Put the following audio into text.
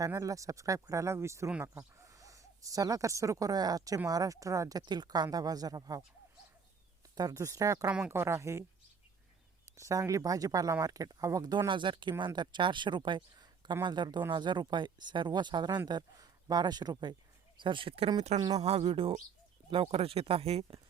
चॅनलला सबस्क्राईब करायला विसरू नका. चला तर सुरू करूया आजचे महाराष्ट्र राज्यातील कांदा बाजारभाव. तर दुसऱ्या क्रमांकावर आहे सांगली भाजीपाला मार्केट. आवक 2000, किमान दर 400 रुपये, कमाल दर 2000 रुपये, सर्वसाधारण दर 1200 रुपये. तर शेतकरी मित्रांनो, हा व्हिडिओ लवकरच येत आहे.